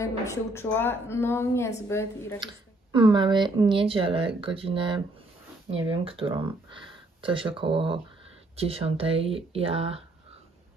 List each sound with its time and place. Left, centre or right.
0.3 s a woman's voice: centre
2.4 s speech: centre